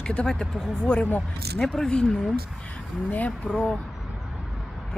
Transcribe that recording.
Давайте поговоримо не про війну, не про